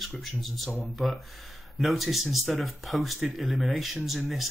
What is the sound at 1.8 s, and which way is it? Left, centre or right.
Speech, centre.